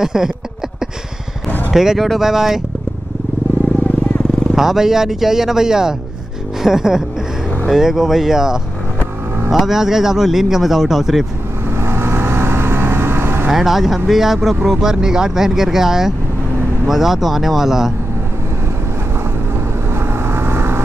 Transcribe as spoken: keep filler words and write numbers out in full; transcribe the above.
ठीक है छोटू, bye bye. हाँ भैया नीचे आइए ना भैया। देखो भैया, अब यहाँ से गाइस आप लोग लीन का मज़ा उठाओ सिर्फ। एंड आज हम भी यार पूरा प्रॉपर निगार्ड पहन करके आए, मज़ा तो आने वाला है।